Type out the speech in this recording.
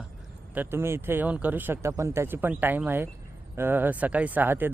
तर तुम्ही इथे येऊन करू शकता, पण त्याची पण टाईम आहे सकाळी 6 ते